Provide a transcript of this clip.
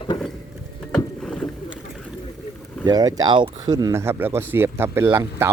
เดี๋ยวเราจะเอาขึ้นนะครับ แล้วก็เสียบทำเป็นลังเตา